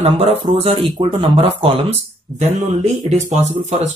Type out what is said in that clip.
Number of rows are equal to number of columns, then only it is possible for us.